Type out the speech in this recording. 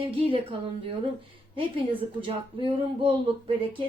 Sevgiyle kalın diyorum. Hepinizi kucaklıyorum. Bolluk, bereket.